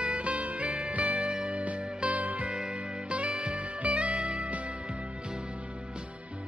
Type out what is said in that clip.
(no speech)